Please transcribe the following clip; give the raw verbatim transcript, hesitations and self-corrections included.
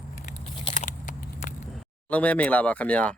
အားလုံးပဲမင်္ဂလာပါခင်ဗျာ။